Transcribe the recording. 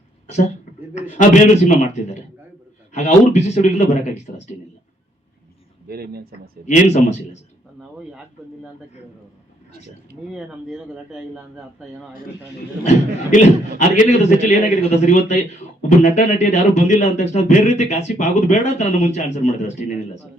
Sir? ಹಾಂ, ಬೇರೆ ಬೇರೆ ಸಿನಿಮಾ ಮಾಡ್ತಿದ್ದಾರೆ. ಹಾಗೆ ಅವ್ರು ಬಿಸಿ ಶೆಡ್ಯೂಲಿಂದ ಬರೋಕ್ಕಾಗಿಲ್ಲ ಸರ್, ಅಷ್ಟೇನಿಲ್ಲ. ಬೇರೆ ಇನ್ನೇನು ಸಮಸ್ಯೆ ಇಲ್ಲ? ಏನು ಸಮಸ್ಯೆ ಇಲ್ಲ ಸರ್. ನಾವು ಯಾಕೆ ಬಂದಿಲ್ಲ ಅಂತ ಕೇಳಿದ್ರು ಅವರು. ಸರ್. ನೀವೇ ನಮ್ದು ಏನೋ ಗಲಾಟೆ ಆಗಿಲ್ಲ ಅಂದ್ರೆ ಅರ್ಥ ಏನೋ ಆಗಿರುತ್ತೆ ಅಂತ. ಇಲ್ಲ, ಅದು ಏನಾಗಿದೆ ಆಕ್ಚುಲಿ ಏನಾಗಿದೆ ಗೊತ್ತಾ ಸರ್, ಇವತ್ತು ಒಬ್ಬ ನಟ ನಟಿಯರು ಯಾರು ಬಂದಿಲ್ಲ ಅಂತ ತಕ್ಷಣ ಬೇರೆ ರೀತಿ ಗಾಸಿಪ್ ಆಗೋದು ಬೇಡ ಅಂತ ನಾನು ಮುಂಚೆ ಆನ್ಸರ್ ಮಾಡಿದ್ರೆ ಅಷ್ಟೇ, ಇನ್ನೇನಿಲ್ಲ ಸರ್.